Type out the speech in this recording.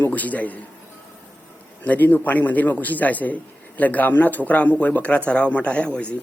ઘૂસી જાય છે. નદીનું પાણી મંદિરમાં ઘૂસી જાય છે, એટલે ગામના છોકરા અમુક હોય બકરા ચરાવવા માટે આવ્યા હોય છે.